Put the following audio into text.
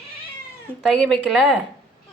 ತೆಗಿಬೇಕಿಲ್ಲ.